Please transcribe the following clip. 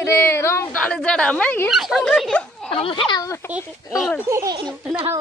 रे राम काले जड़ा मैं।